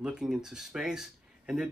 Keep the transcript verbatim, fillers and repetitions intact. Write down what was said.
Looking into space, and they're